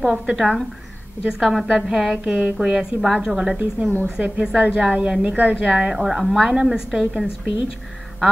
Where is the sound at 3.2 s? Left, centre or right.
Centre.